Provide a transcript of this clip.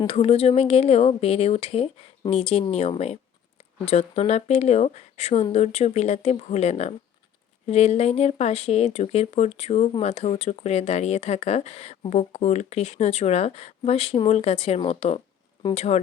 ধুলো জমে গেলেও বেড়ে ওঠে নিজের নিয়মে। যত্ন না পেলেও সৌন্দর্য বিলাতে ভোলে না। রেললাইনের পাশে যুগের পর যুগ মাথা উঁচু করে দাঁড়িয়ে থাকা বকুল, কৃষ্ণচূড়া বা শিমুল গাছের মতো। ঝড়।